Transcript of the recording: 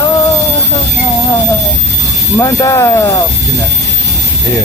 Mantap. Iya.